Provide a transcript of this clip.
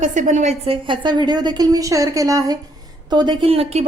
कसे बनवायचे ह्याचा व्हिडिओ देखील मी शेअर केला आहे, तो देखील नक्की.